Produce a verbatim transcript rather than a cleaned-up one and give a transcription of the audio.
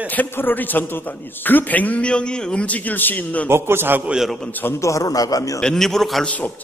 Temporary 전도단이 있어요. 그 백 명이 움직일 수 있는, 먹고 자고 여러분 전도하러 나가면 맨입으로 갈 수 없죠.